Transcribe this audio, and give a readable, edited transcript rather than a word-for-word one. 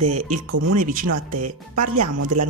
De Il comune vicino a te parliamo della